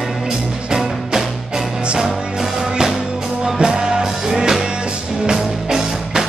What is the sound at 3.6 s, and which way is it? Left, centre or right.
Music, right.